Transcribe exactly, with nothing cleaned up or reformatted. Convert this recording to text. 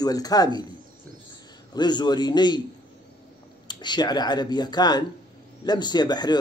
والكامل. زۆرینەی شعر عەرەبیەکان لەم سێ بەحرە.